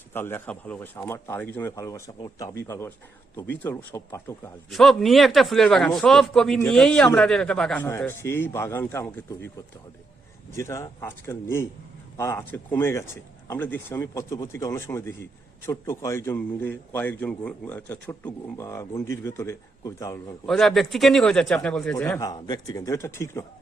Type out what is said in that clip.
তার লেখা ভালোবাসা, আমার আরেকজনের ভালোবাসা, ওর আমি ভালোবাসা, তবেই তো সব পাঠকরা আসবে। সব নিয়ে একটা ফুলের বাগান, সব কবি নিয়েই আমাদের একটা বাগান হতে। সেই বাগানটা আমাকে তৈরি করতে হবে, যেটা আজকাল নেই বা আজকে কমে গেছে। আমরা দেখছি, আমি পত্রপত্রিকা অনেক সময় দেখি ছোট্ট কয়েকজন মিলে কয়েকজন একটা ছোট্ট গণ্ডির ভেতরে কবিতা আলোড়ন করছে। ওটা ব্যক্তিকেন্দ্রিক হয়ে যাচ্ছে, আপনি বলতে চাইছেন? হ্যাঁ, ব্যক্তিকেন্দ্রিক, এটা ঠিক নয়।